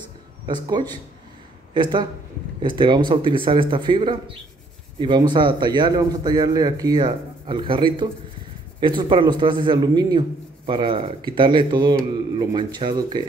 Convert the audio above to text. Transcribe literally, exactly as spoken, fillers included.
La Scotch, esta, este, vamos a utilizar esta fibra y vamos a tallarle, vamos a tallarle aquí a, al jarrito. Esto es para los trastes de aluminio, para quitarle todo lo manchado que,